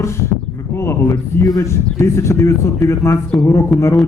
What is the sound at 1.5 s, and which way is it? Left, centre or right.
Speech, left.